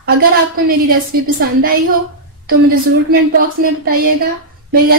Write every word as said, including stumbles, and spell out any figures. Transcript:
अगर आपको मेरी रेसिपी पसंद आई हो तो मुझे ज़रूर कमेंट बॉक्स में बताइएगा। मेरी।